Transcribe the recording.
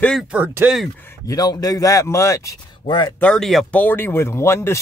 2 for 2. You don't do that much. We're at 30 of 40 with 1 to